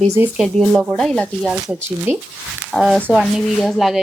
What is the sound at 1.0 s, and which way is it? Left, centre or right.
Speech, centre.